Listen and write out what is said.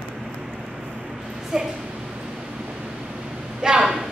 Sit. Down.